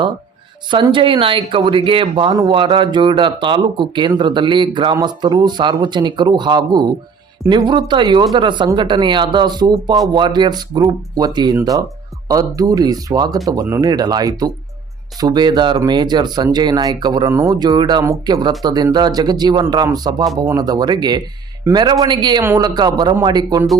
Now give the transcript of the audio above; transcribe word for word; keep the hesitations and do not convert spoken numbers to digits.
ಸಂಜಯ್ ನಾಯ್ಕ್ ಅವರಿಗೆ ಭಾನುವಾರ ಜೋಯಿಡಾ ತಾಲೂಕು ಕೇಂದ್ರದಲ್ಲಿ ಗ್ರಾಮಸ್ಥರು, ಸಾರ್ವಜನಿಕರು ಹಾಗೂ ನಿವೃತ್ತ ಯೋಧರ ಸಂಘಟನೆಯಾದ ಸೂಪಾ ವಾರಿಯರ್ಸ್ ಗ್ರೂಪ್ ವತಿಯಿಂದ ಅದ್ದೂರಿ ಸ್ವಾಗತವನ್ನು ನೀಡಲಾಯಿತು. ಸುಬೇದಾರ್ ಮೇಜರ್ ಸಂಜಯ್ ನಾಯ್ಕ್ ಅವರನ್ನು ಜೋಯಿಡಾ ಮುಖ್ಯ ವೃತ್ತದಿಂದ ಜಗಜೀವನ್ ರಾಮ್ ಸಭಾಭವನದವರೆಗೆ ಮೆರವಣಿಗೆಯ ಮೂಲಕ ಬರಮಾಡಿಕೊಂಡು.